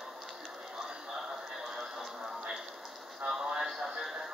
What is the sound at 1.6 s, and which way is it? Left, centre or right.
Music, centre.